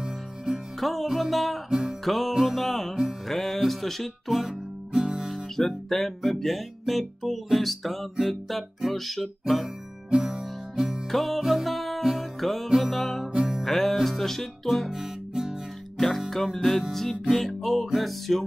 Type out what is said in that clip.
Corona, Corona, reste chez toi. Je t'aime bien, mais pour l'instant ne t'approche pas. Corona, Corona, reste chez toi. Car comme le dit bien Horatio,